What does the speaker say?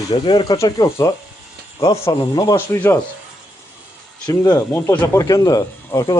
Eğer kaçak yoksa gaz salınımına başlayacağız. Şimdi montaj yaparken de arkadaşlar.